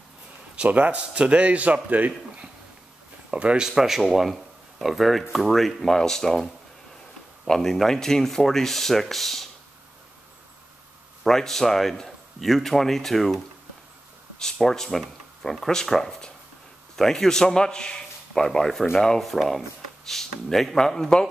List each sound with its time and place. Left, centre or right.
0.7 s a man's voice: right
3.3 s speech: right
3.6 s a man's voice: centre
11.2 s a man's voice: centre
14.4 s a man's voice: centre